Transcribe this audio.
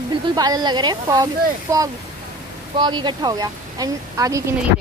बिल्कुल बादल लग रहे हैं, fog fog fog इकट्ठा हो गया। एंड आगे की नदी।